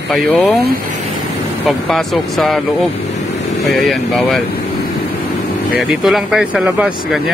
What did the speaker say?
Pa yung pagpasok sa loob. Kaya yan, bawal. Kaya dito lang tayo sa labas, ganyan.